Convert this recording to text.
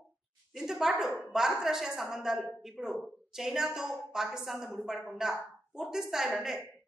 దీంతో పాటు భారత్ రష్యా సంబంధాలు ఇప్పుడు చైనాతో పాకిస్తాన్తో ముడిపడకుండా పూర్తి స్థాయిలో అంటే